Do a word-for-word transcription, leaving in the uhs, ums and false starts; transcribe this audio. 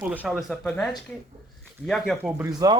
Полишалися пенечки. Як я пообрізав.